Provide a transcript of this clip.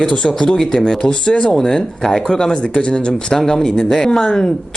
이게 도수가 9도이기 때문에 도수에서 오는 그 알코올감에서 느껴지는 좀 부담감은 있는데 조금만.